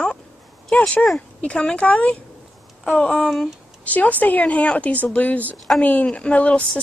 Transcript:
Yeah, sure. You coming, Kylie? Oh, she wants to stay here and hang out with these losers. I mean, my little sister.